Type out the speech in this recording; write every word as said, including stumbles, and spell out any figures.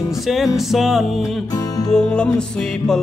Sen san tuang lam sui pal.